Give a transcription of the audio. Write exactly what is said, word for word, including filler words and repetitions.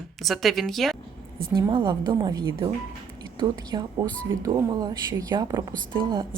Зате він є. Знімала вдома відео, і тут я усвідомила, що я пропустила.